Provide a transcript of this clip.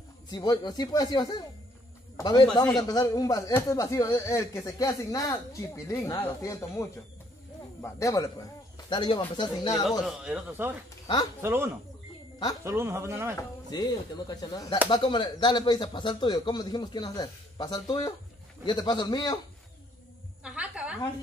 Si voy, sí puede, así va a ser. Va a ver, vamos a empezar un vacío. Este es vacío, el que se queda sin nada, chipilín. Nada. Lo siento mucho. Va, démosle pues. Dale, yo voy a empezar sin nada, vos. ¿El otro sobre? ¿Ah? ¿Solo uno? ¿Ah? ¿Solo uno se va a poner en la mesa? Sí, el que no cacha nada. Va como dale pues, a pasar el tuyo. ¿Cómo dijimos que iba a hacer? Pasa el tuyo, yo te paso el mío. Ajá, cabal.